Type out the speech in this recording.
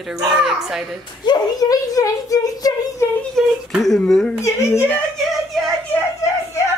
They're really excited. Yeah, yeah, yeah, yeah, yeah, yeah, yeah. Get in there. Yeah, yeah, yeah, yeah, yeah, yeah, yeah.